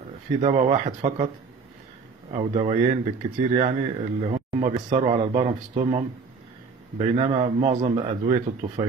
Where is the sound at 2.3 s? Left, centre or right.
Centre.